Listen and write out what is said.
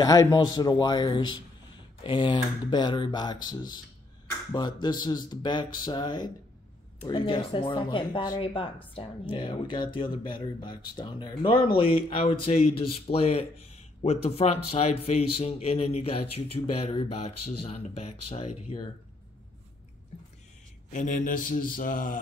Hide most of the wires and the battery boxes. But this is the back side where you got And there's a more lights. second battery box down here. Yeah, we got the other battery box down there. Normally, I would say you display it with the front side facing, and then you got your two battery boxes on the back side here. And then this is